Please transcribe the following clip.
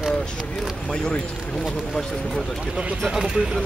Що він майорить, його можна побачити з любої точки. Тобто це або повітряна.